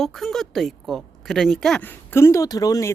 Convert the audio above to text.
큰 것도 있고, 그러니까 금도 들어온.